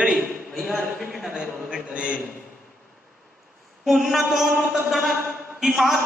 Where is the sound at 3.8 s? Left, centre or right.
Centre.